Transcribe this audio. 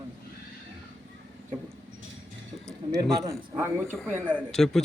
చెప్పు. మీరు మాట్లాడండి. నువ్వు చెప్పు, ఏం కాదు. చెప్పు.